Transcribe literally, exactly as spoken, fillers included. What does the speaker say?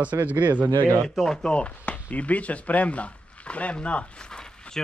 Se već grije za njega. E, to, to. I bit će spremna. Spremna.